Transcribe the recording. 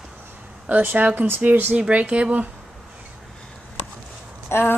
A Shadow Conspiracy brake cable.